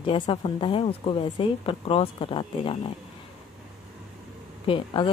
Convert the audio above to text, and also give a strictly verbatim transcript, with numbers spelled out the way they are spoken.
जैसा फंदा है उसको वैसे ही पर क्रॉस कराते जाना है। फिर अगर।